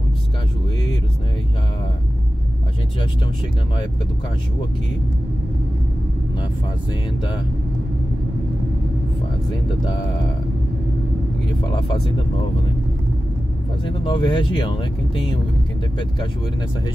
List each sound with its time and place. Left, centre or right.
14.0 s speech: left